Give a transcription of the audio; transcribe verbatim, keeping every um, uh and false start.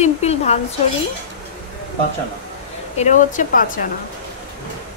Simple ধানছড়ি। পাঁচ আনা। এটা হচ্ছে পাঁচ আনা।